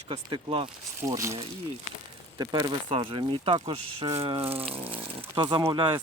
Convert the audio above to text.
Стекла з корня. І тепер висаджуємо. І також, хто замовляє.